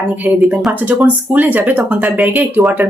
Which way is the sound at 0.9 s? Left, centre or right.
Centre.